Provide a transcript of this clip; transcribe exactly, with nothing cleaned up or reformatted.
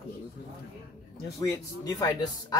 Which divides.